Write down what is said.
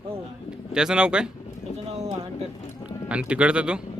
हो. त्याचं नाव काय? त्याचं नाव हंटर. आणि तिकडचा तो?